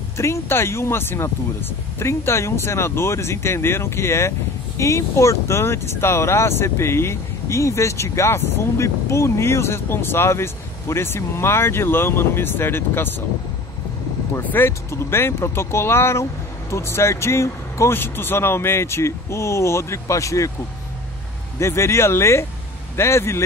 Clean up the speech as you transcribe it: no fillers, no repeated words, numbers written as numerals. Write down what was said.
31 assinaturas. 31 senadores entenderam que é importante instaurar a CPI, investigar a fundo e punir os responsáveis por esse mar de lama no Ministério da Educação. Perfeito? Tudo bem? Protocolaram, tudo certinho. Constitucionalmente, o Rodrigo Pacheco deveria ler, deve ler.